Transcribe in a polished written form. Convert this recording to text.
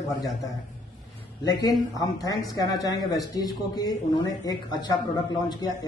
भर जाता है। लेकिन हम thanks कहना चाहेंगे वेस्टीज को कि उन्होंने एक अच्छा प्रोडक्ट लॉन्च किया।